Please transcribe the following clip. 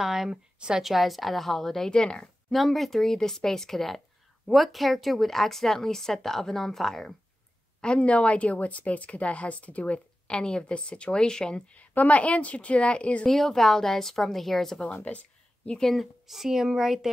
Time, such as at a holiday dinner. Number 3, the Space Cadet. What character would accidentally set the oven on fire? I have no idea what Space Cadet has to do with any of this situation, but my answer to that is Leo Valdez from the Heroes of Olympus. You can see him right there.